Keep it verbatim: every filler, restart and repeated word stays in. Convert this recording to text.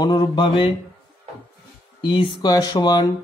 অনুরূপভাবে ই স্কোয়ার সমান।